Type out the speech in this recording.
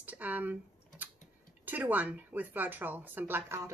2-to-1 with Floetrol, some black art